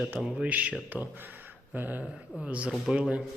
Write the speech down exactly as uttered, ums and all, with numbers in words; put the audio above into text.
Там вище, то е, зробили.